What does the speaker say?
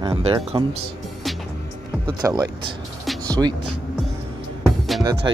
And there comes the tail light. Sweet. And that's how